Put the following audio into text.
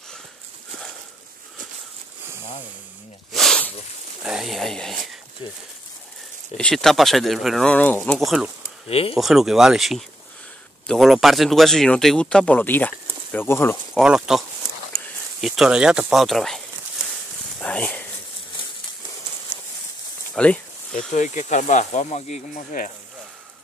Madre mía, qué cabrón. Ay, ay, ay. Sí. Ese está para ser, pero no, cógelo. ¿Eh? Cógelo que vale, sí. Luego lo partes en tu casa y si no te gusta, pues lo tiras. Pero cógelo, cógelos todos. Y esto ahora ya tapado otra vez. Ahí. ¿Vale? Esto hay que escarbar. Vamos aquí como sea.